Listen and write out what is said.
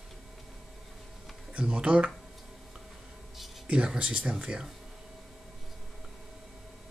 El motor y la resistencia.